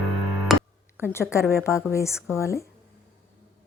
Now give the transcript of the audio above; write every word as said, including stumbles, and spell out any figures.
కొంచెం కరివేపాకు వేసుకోవాలి.